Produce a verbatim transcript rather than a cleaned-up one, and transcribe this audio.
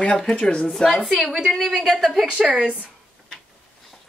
We have pictures and stuff. Let's see, we didn't even get the pictures.